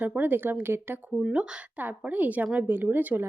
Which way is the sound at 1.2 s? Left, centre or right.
Centre.